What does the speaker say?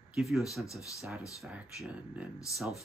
give you a sense of satisfaction and self.